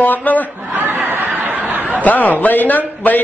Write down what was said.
ត់ហ្នឹងតើវ័យហ្នឹងវ័យ។